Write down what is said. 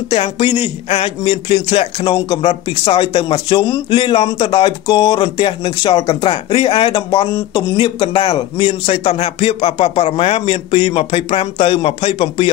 ទាំងពីរនេះអាចមានភ្លៀងធ្លាក់ក្នុងកម្រិតពីខ្សោយទៅមធ្យម លាយឡំទៅដោយផ្គររន្ទះនិងខ្យល់កន្ត្រាក់។ រីឯតំបន់ទំនាបកណ្ដាលមានសីតុណ្ហភាពអប្បបរមាមានពី25ទៅ27។